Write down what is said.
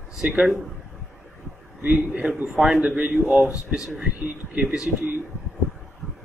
Second, we have to find the value of specific heat capacity.